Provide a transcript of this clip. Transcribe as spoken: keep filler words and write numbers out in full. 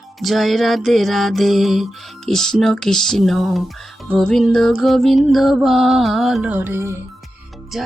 জয় রাধে রাধে কৃষ্ণ কৃষ্ণ গোবিন্দ গোবিন্দ বল রে। জয়।